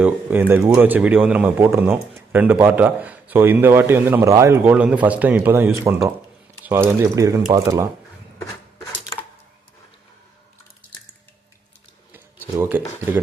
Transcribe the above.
இந்த ஊற வச்ச வீடியோ வந்து நம்ம போட்டிருந்தோம் 2 பார்ட்டாக. ஸோ இந்த வாட்டி வந்து நம்ம ராயல் கோல்டு வந்து ஃபஸ்ட் டைம் இப்போ தான் யூஸ் பண்ணுறோம். ஸோ அது வந்து எப்படி இருக்குன்னு பார்த்துடலாம். சரி, ஓகே, இருக்கட்டும்.